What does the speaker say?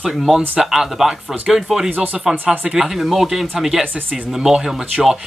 Monster at the back for us. Going forward, he's also fantastic. I think the more game time he gets this season, the more he'll mature.